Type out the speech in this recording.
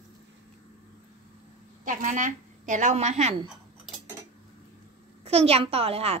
จากนั้นนะเดี๋ยวเรามาหั่น เครื่องยำต่อเลยค่ะ